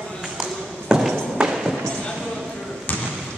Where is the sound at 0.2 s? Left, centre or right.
Centre.